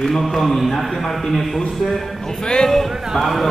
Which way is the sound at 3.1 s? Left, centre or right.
Centre.